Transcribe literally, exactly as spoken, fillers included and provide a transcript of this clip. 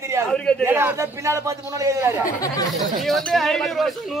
அவருக்கே தெரியாது. ஏன்னா அவர் தான் பின்னால பார்த்து முன்னால எழுதுறாரு. நீ வந்து ஐநூறு வருஷம்.